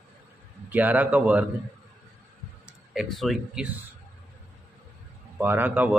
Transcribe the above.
11 का वर्ग 121, 12 का वर्ग।